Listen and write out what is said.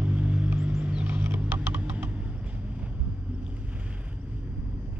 (no speech)